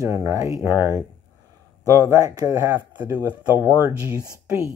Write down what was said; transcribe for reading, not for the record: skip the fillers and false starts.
Right? Right. Though that could have to do with the words you speak.